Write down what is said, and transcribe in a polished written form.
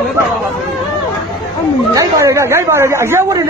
ရိုက်ပါတယ်ဗျရိုက်ပါတယ်ဗျအရက်ဝတ်တွေ။